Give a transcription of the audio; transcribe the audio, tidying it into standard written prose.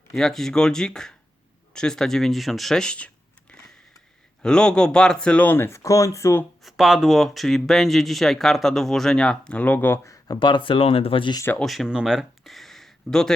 Jakiś goldzik. 396. Logo Barcelony w końcu wpadło, czyli będzie dzisiaj karta do włożenia. Logo Barcelony 28 numer. Do